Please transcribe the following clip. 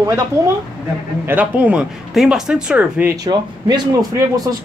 É da Puma? É da Puma. Tem bastante sorvete, ó. Mesmo no frio é gostoso.